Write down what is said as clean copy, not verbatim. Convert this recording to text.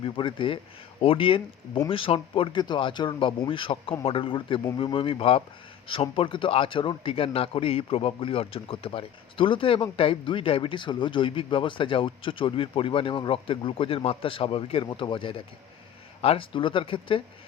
বিপরীতে ওডিএন বমি সম্পর্কিত আচরণ বা বমি সক্ষম মডেলগুলিতে বমি বমি ভাব সম্পর্কিত আচরণ ট্রিগার না করে এই প্রভাবগুলি অর্জন করতে পারে। স্থূলতা এবং টাইপ 2 ডায়াবেটিস হলো জৈবিক ব্যবস্থা যা উচ্চ চর্বির পরিমাণ এবং রক্তে গ্লুকোজের মাত্রা স্বাভাবিকের মতো বজায় রাখে। আর স্থূলতার ক্ষেত্রে